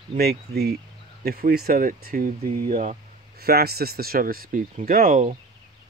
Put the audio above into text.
If we set it to the fastest the shutter speed can go,